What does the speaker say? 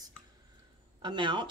Amount.